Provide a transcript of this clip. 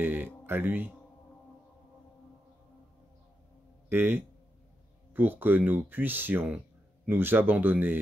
À lui, et pour que nous puissions nous abandonner.